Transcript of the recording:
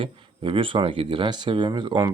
ve bir sonraki direnç seviyemiz 15.